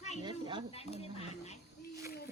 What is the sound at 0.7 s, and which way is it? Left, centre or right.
Speech, centre.